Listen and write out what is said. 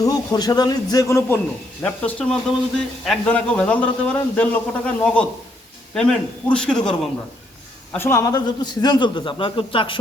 খোরশেদানির যে কোনো পণ্য ল্যাব টেস্টের মাধ্যমে যদি এক দানাকেও ভেজাল ধরাতে পারেন, 1.5 লক্ষ টাকা নগদ পেমেন্ট পুরস্কৃত করবো আমরা। আসলে আমাদের যেহেতু সিজন চলতেছে, আপনারা কেউ চাক।